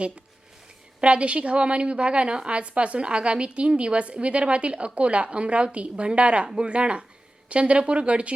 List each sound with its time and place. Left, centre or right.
1.0 s a woman's voice: right